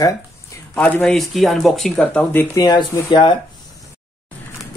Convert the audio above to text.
है। आज मैं इसकी अनबॉक्सिंग करता हूं, देखते हैं इसमें क्या है।